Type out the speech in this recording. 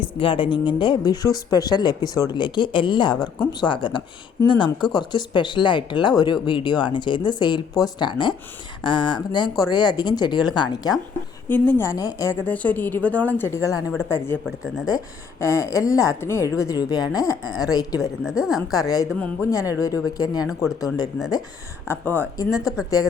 ഗാർഡനിങ്ങിന്റെ Vishu special എപ്പിസോഡിലേക്ക് എല്ലാവർക്കും സ്വാഗതം. ഇന്ന് നമുക്ക് കുറച്ച് സ്പെഷ്യലായിട്ടുള്ള ഒരു വീഡിയോ ആണ് ചെയ്യുന്നത്. സെയിൽ പോസ്റ്റാണ്. അപ്പം ഞാൻ കുറേ അധികം ചെടികൾ കാണിക്കാം. ഇന്ന് ഞാൻ ഏകദേശം ഒരു 20ഓളം ചെടികളാണ് ഇവിടെ പരിചയപ്പെടുത്തുന്നത്. എല്ലാത്തിനും 70 രൂപയാണ് റേറ്റ് വരുന്നത്. നമുക്കറിയാം, ഇത് മുമ്പും ഞാൻ 70 രൂപയ്ക്ക് തന്നെയാണ് കൊടുത്തുകൊണ്ടിരുന്നത്. അപ്പോൾ ഇന്നത്തെ പ്രത്യേകത